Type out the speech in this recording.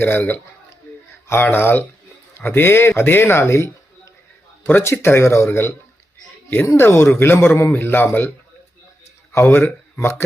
ஆனால் அதே நாளில் புரட்சித் தலைவர் அவர்கள் எந்த ஒரு விளம்பரமும் இல்லாமல் அவர் மக்கள்.